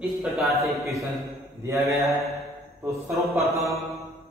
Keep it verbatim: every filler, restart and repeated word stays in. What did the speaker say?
इस प्रकार से इक्वेशन दिया गया है। तो सर्वप्रथम।